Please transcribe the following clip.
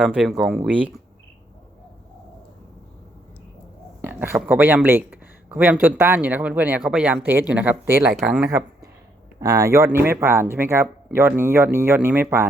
Time frame ของ week นะครับเขาพยายามเบรกเขาพยายามชนต้านอยู่นะครับเพื่อนๆเนี่ยเขาพยายาม test อยู่นะครับ test หลายครั้งนะครับ ยอดนี้ไม่ผ่านใช่ไหมครับ ยอดนี้ยอดนี้ยอดนี้ไม่ผ่าน